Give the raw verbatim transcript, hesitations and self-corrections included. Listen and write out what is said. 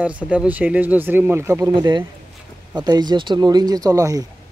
तर सध्या आपण शैलेश नर्सरी मलकापूरमध्ये आहे. आता ही जस्ट लोडिंग जे चालू आहे.